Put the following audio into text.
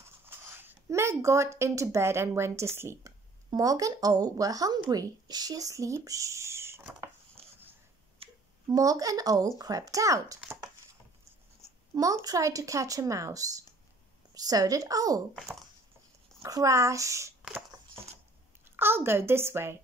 Meg got into bed and went to sleep. Mog and Owl were hungry. Is she asleep? Shh. Mog and Owl crept out. Mog tried to catch a mouse. So did Owl. Crash. I'll go this way.